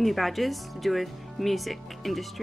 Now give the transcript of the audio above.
New badges to do with music industry.